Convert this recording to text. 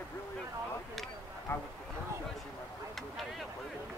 I would prefer that would be my first choice to play.